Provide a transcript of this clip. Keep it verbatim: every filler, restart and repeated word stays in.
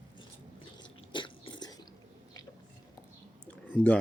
Да.